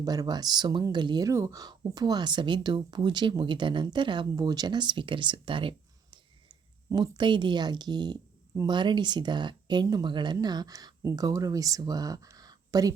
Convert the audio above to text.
ಬರುವ ಸುಮಂಗಲಿಯರು ಉಪವಾಸವಿದ್ದು ಪೂಜೆ ಮುಗಿದ ನಂತರ ಭೋಜನ ಸ್ವೀಕರಿಸುತ್ತಾರೆ. ಮುತ್ತೈದೆಯಾಗಿ ಮರಣಿಸಿದ ಹೆಣ್ಣು ಮಗಳನ್ನು ಗೌರವಿಸುವ.